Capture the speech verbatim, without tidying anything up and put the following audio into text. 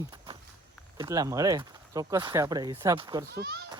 કેટલા મળે ચોક્કસથી આપણે હિસાબ કરશું.